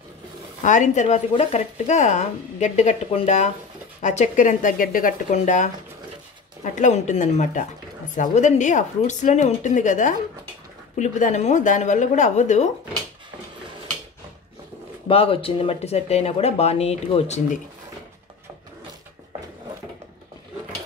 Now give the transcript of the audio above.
ఆరిన తర్వాత కూడా కరెక్ట్గా గడ్డ కట్టకుండా, ఆ చక్కెర అంతా గడ్డ కట్టకుండా అట్లా ఉంటుందన్నమాట. అసలు అవ్వదండి, ఆ ఫ్రూట్స్లోనే ఉంటుంది కదా పులుపుదనము, దానివల్ల కూడా అవ్వదు. బాగా వచ్చింది మట్టి సెట్ అయినా కూడా బాగా నీట్గా వచ్చింది.